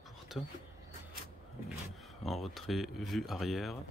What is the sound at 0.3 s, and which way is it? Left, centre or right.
Speech, centre.